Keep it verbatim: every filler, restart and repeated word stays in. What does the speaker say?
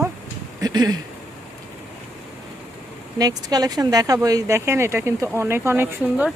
Next collection দেখাবো। এই দেখেন, এটা কিন্তু অনেক অনেক সুন্দর।